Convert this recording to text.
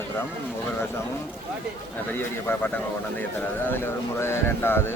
இருக்கிறோம். ஒவ்வொரு வருஷமும் பெரிய பெரிய பட்டங்கள் கொண்டு வந்து ஏற்றுறது. அதில் ஒரு முறை ரெண்டாவது.